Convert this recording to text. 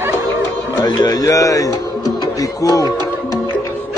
Aïe, aïe, aïe. Écho.